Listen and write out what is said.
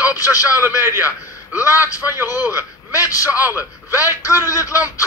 Op sociale media. Laat van je horen. Met z'n allen. Wij kunnen dit land.